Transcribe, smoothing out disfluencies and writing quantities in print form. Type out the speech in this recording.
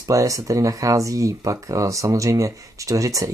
Displeje se tedy nachází pak samozřejmě čtveřice.